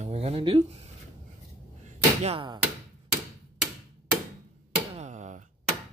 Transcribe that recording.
We're gonna do? Yeah. Yeah.